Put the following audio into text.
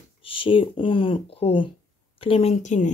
Și unul cu clementine.